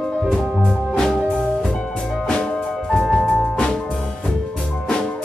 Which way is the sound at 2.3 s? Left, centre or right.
Centre.